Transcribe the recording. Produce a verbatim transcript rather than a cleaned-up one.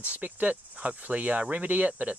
Inspect it, hopefully uh, remedy it, but it